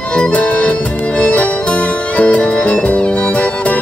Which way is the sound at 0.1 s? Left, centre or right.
Left.